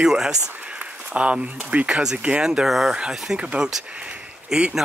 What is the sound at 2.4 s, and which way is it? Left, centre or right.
Speech, centre.